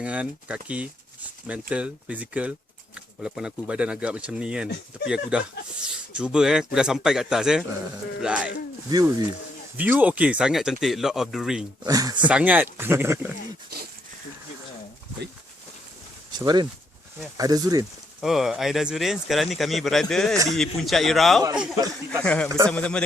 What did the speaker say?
Tangan, kaki, mental, physical. Walaupun aku badan agak macam ni kan, tapi aku dah cuba eh, aku dah sampai kat atas eh. Right. View, view. View okay, sangat cantik. Lord of the Ring. Sangat. Syafarin. Ya. Ada Zurin. Oh, Aida Zurin, sekarang ni kami berada di Puncak Irau bersama-sama.